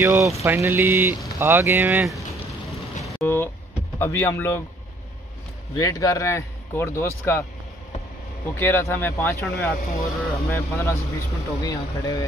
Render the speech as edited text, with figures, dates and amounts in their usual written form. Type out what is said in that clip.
यो finally आ गए हैं। तो अभी हम लोग वेट कर रहे हैं एक और दोस्त का। वो कह रहा था मैं 5 मिनट में आता हूँ और हमें 15 से 20 मिनट हो गए यहाँ खड़े हुए।